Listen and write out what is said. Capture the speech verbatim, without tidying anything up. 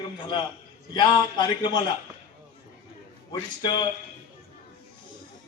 झाला. या कार्यक्रमाला वरिष्ठ.